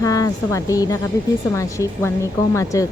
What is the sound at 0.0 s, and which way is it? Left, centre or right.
Speech, centre.